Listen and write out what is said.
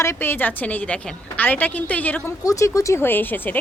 পেয়ে যাচ্ছেন এই যে দেখেন। আর এটা কিন্তু এই যে এরকম কুচি কুচি হয়ে এসেছে।